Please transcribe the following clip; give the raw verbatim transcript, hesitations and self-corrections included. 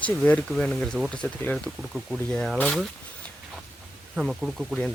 வேருக்கு வேணுங்கிற ஊட்டச்சத்துக்களை எடுத்து கொடுக்கக்கூடிய அளவு நம்ம கொடுக்கக்கூடிய அந்த.